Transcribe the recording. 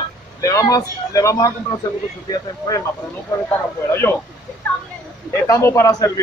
Le vamos a comprar seguro si su tía está enferma, pero no puede estar afuera. Yo, estamos para servir.